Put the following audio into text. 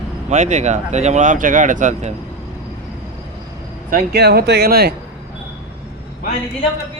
माहिती आहे का? त्याच्यामुळे आमच्या गाड्या चालत्यात. संख्या होतंय का नाही? पाणी दिलं.